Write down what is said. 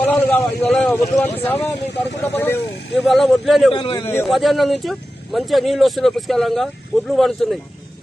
పొలాలు కావాలి. ఇవాళ వడ్లు పండుతున్నామా? మీకు అనుకున్న పొలం ఇవాళ వడ్లే లేవు. ఈ 10 ఏళ్ళ నుంచి మంచిగా నీళ్ళు వస్తున్నాయి, పుష్కలంగా వడ్లు పండుతున్నాయి.